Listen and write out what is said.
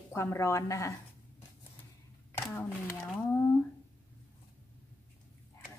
ความร้อนนะคะ ข้าวเหนียว